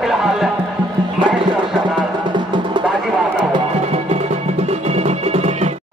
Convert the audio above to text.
फिलहाल महेश और सरदार बाजी मारता हुआ।